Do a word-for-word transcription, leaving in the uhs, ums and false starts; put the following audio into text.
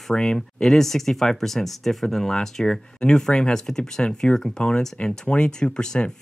Frame. It is sixty-five percent stiffer than last year. The new frame has fifty percent fewer components and twenty-two percent